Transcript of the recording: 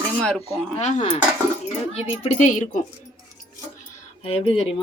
இருக்கும். ஆஹா, இது இப்படிதான் இருக்கும். அது எப்படி தெரியுமா?